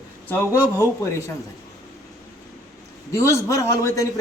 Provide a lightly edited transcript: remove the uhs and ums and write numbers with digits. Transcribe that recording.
चौघं भाऊ परेशान झाले. दिवसभर हॉलमध्ये त्यांनी.